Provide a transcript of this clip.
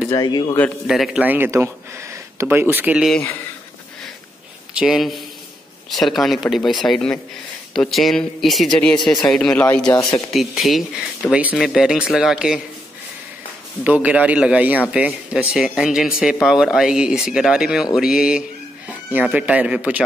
जाएगी अगर डायरेक्ट लाएंगे तो भाई उसके लिए चेन सरकानी पड़ी भाई साइड में, तो चेन इसी जरिए से साइड में लाई जा सकती थी। तो भाई इसमें बेरिंग्स लगा के दो गिरारी लगाई यहाँ पे, जैसे इंजन से पावर आएगी इस गिरारी में और ये यहाँ पे टायर पे पहुँचा।